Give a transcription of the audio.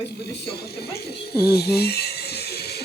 Ось буде сьопати, бачиш? Угу.